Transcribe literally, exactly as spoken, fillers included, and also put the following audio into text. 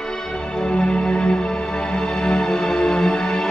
(no speech)